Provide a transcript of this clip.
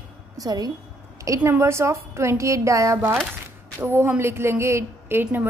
Sorry, 8 numbers of 28 dia bars, तो वो हम लिख लेंगे 8 नंबर।